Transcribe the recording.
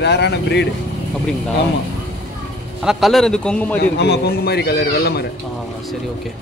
ரேரான பிரீடு. அப்படிங்களா? ஆமாம். ஆனால் கலர் இது கொங்கு மாதிரி இருக்கு. ஆமாம், கொங்கு மாதிரி கலர், வெள்ளை மரம். ஆ சரி, ஓகே.